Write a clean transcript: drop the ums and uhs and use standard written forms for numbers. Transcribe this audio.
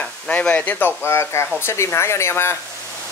Nay về tiếp tục cả hộp set Dream Thái cho anh em ha.